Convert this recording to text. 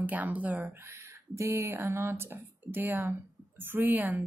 Gambler. They are not, they are free and